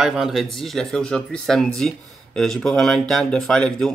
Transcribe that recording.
Vendredi, je l'ai fait aujourd'hui samedi. J'ai pas vraiment eu le temps de faire la vidéo.